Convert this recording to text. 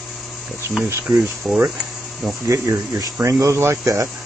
Got some new screws for it. Don't forget your spring goes like that.